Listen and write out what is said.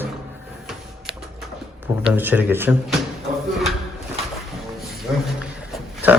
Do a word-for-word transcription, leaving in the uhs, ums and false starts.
Buradan içeri geçin.